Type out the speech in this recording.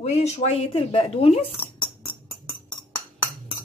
وشوية البقدونس.